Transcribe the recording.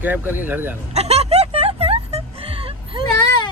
Subscribe करके घर जा रहा हूँ।